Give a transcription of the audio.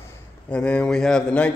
And then we have the